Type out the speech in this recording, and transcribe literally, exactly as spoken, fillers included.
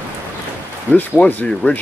This was the original.